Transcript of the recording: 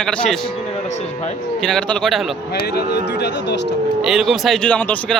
কেনাকাটা শেষ? কেনাকাটা শেষ ভাই। কেনাকাটা তাহলে কয়টা হলো? ভাই, এটা দুইটাতে 10টা। এরকম সাইজ যদি আমার দর্শকেরা।